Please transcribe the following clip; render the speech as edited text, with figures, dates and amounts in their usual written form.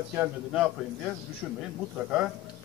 Gelmedi ne yapayım diye düşünmeyin. Mutlaka.